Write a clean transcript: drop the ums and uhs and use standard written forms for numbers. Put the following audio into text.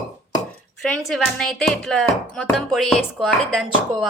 Friends, ఇవన్నీ అయితే ఇట్లా మొత్తం పొడి చేసుకోవాలి, దంచుకోవాలి.